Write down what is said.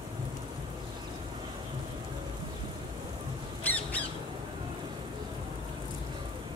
(no speech)